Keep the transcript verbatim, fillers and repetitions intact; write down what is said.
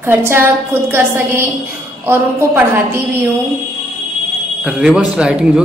खर्चा खुद कर सकें और उनको पढ़ाती भी हूँ। रिवर्स राइटिंग जो।